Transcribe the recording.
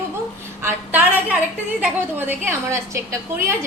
আর তার আগে আরেকটা জিনিস দেখাবো তোমাদেরকে, আমার আসছে একটা কোরিয়ার।